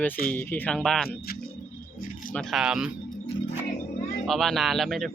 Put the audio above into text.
เบอร์ 4 พี่ข้างบ้าน มาถาม เพราะว่านานแล้วไม่ได้